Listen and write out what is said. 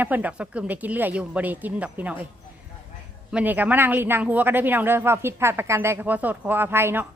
เพิ่นดอกสกึมได้กินเรื่อยอยู่บ่ได้กินดอกพี่น้องเอ้ย มันนี่ก็มานั่งลิ้นนั่งหัวกันเด้อพี่น้องเด้อว่าผิดพลาดประการใดก็ขอโทษขออภัยเนาะ